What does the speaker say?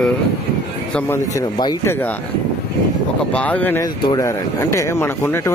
సంబంధించిన బయటగా ఒక బావి అనేది తోడారండి. అంటే మనకు ఉన్నటువంటి